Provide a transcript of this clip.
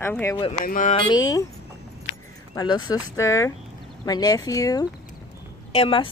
I'm here with my mommy, my little sister, my nephew, and my